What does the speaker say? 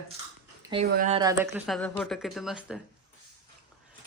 हे बघा, हा राधाकृष्णाचा फोटो किती मस्त आहे.